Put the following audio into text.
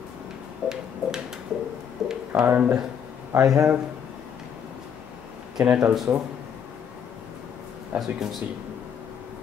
And I have Kinet also, as you can see.